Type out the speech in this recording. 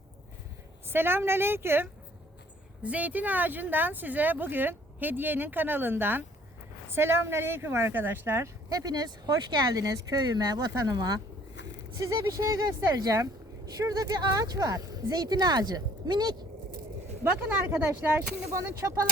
Selamünaleyküm. Zeytin ağacından size bugün Hediye'nin kanalından selamünaleyküm arkadaşlar. Hepiniz hoş geldiniz köyüme, vatanıma. Size bir şey göstereceğim. Şurada bir ağaç var. Zeytin ağacı. Minik. Bakın arkadaşlar, şimdi bunun çapalı.